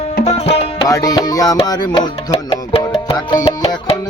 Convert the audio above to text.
বাড়ি আমার মধ্যনগর, থাকি এখন।